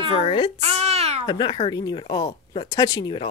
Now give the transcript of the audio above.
Over it. I'm not hurting you at all. I'm not touching you at all.